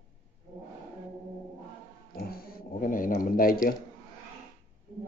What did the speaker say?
Ủa, cái này nằm bên đây chứ.